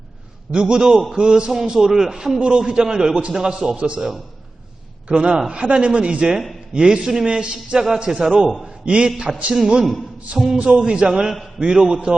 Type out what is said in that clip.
누구도 그 성소를 함부로 휘장을 열고 지나갈 수 없었어요. 그러나 하나님은 이제 예수님의 십자가 제사로 이 닫힌 문 성소 휘장을 위로부터